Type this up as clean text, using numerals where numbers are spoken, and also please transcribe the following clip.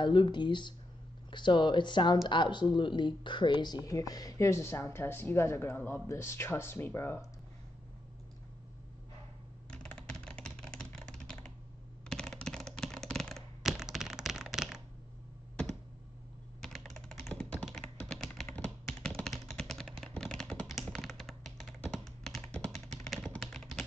I looped these, so it sounds absolutely crazy. Here's the sound test. You guys are gonna love this. Trust me, bro.